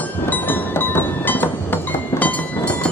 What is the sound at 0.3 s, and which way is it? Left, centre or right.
Music, left.